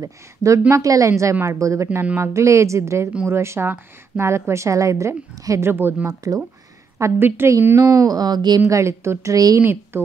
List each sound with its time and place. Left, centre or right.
0.0 s a woman's voice: right
5.7 s a woman's voice: right
6.0 s speech: right
7.0 s a woman's voice: right
7.6 s speech: right
8.6 s a woman's voice: right
9.6 s a woman's voice: right